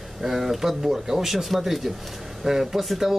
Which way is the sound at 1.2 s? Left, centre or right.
Centre.